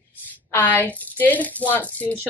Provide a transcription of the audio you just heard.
I did want to show